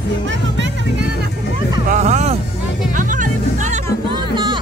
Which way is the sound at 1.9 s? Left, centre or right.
Right.